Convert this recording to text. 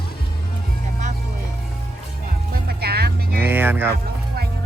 แต่บ้าตุยเบิ่งประจำ แม่นครับ น้องกล้วยอยู่